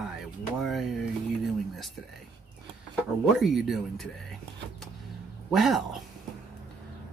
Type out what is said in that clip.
Why are you doing this today? Or what are you doing today? Well,